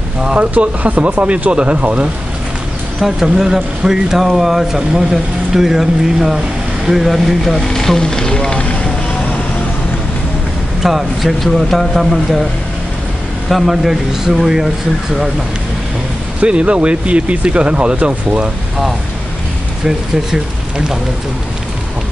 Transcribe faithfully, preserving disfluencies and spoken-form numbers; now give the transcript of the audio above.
啊。他做他什么方面做得很好呢？他怎么样的配套啊，什么的，对人民啊，对人民的痛苦啊，他很清楚啊，他他们的他们的理事会啊，是是很好的。所以你认为 P A P 是一个很好的政府啊？啊，这这是很好的政府。